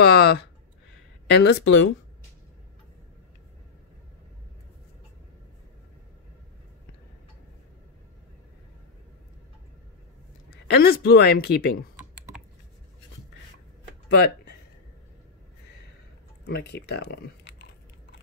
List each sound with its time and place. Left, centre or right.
0.0 s a woman's voice: left
10.5 s a woman's voice: left
14.0 s a sound: left
16.4 s speech: left